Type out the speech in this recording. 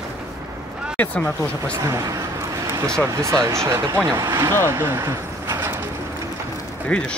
Цена тоже посниму. То, что обвисающая, ты понял? Да. Ты видишь?